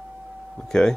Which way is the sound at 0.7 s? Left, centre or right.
Centre.